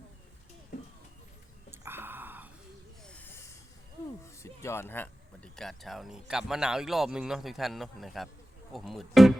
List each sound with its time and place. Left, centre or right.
0.7 s a sound: left
1.7 s whispering: centre
3.1 s snake: centre
4.4 s speech: centre